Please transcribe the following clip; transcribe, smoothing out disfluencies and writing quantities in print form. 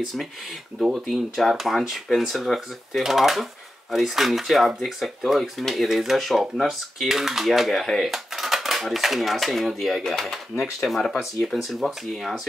इसमें 2 3 4 5 पेंसिल रख सकते हो आप। और इसके नीचे आप देख सकते हो इसमें eraser, sharpener, scale दिया गया है और इसको यहाँ से यूँ दिया गया है। नेक्स्ट है हमारे पास ये पेंसिल बॉक्स, ये यहाँ से।